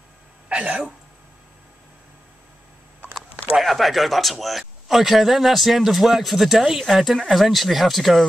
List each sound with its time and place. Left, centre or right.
0.5 s speech: right
3.5 s speech: centre